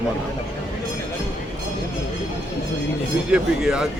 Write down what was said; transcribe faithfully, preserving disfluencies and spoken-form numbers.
ಬಿಜೆಪಿಗೆ ಯಾಕೆ?